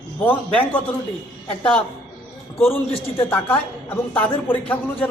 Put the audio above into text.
Bank authority একটা করুণ দৃষ্টিতে তাকায় এবং তাদের পরীক্ষাগুলো যেন।